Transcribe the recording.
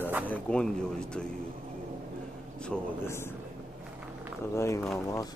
で権成寺というそうです。ただいまは。